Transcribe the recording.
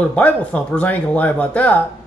Of Bible thumpers. I ain't gonna lie about that.